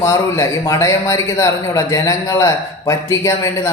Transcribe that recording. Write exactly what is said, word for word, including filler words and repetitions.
മാറൂല. ഈ മടയന്മാർക്ക് ഇത് അറിഞ്ഞൂടാ. ജനങ്ങളെ പറ്റിക്കാൻ വേണ്ടി.